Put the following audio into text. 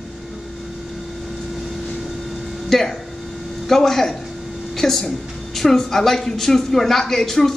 Dare. Go ahead. Kiss him. Truth, I like you. Truth, you are not gay. Truth.